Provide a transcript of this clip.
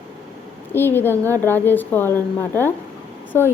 ఈ విధంగా డ్రా చేసుకోవాలన్నమాట. సో.